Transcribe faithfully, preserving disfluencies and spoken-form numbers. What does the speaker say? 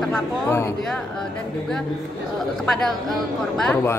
Terlapor gitu ya, dan juga kepada korban. Korban.